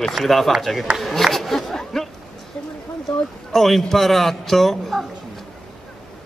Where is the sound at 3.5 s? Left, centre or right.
Centre.